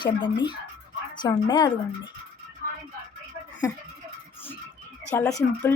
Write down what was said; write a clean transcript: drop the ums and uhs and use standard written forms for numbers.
చేద్దండి. చూడండి, అదిగోండి, చాలా సింపుల్.